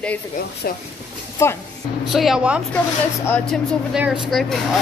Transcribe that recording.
Days ago, so fun. So yeah, while I'm scrubbing this, Tim's over there scraping.